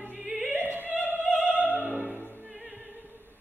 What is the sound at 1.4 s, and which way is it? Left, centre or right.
Opera, right.